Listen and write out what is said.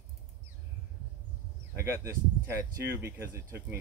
I got this tattoo because it took me